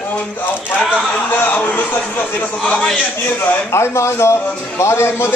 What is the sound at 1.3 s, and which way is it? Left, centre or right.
Speech, left.